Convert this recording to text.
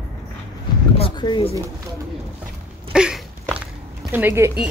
It's crazy. And they get eaten.